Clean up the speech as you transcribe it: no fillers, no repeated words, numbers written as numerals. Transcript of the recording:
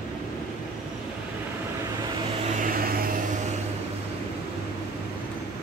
(no speech)